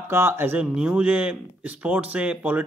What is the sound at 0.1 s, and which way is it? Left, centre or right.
Speech, right.